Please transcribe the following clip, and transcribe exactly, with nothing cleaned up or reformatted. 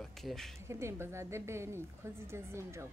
Kenshi. Ariko indirimbo za The Ben ko zijya zinjabuka.